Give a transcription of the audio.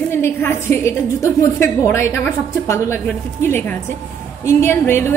এখানে লেখা আছে, এটা জুতোর মধ্যে ভরা, এটা আমার সবচেয়ে ভালো লাগলো। এটা কি লেখা আছে? Indian railway.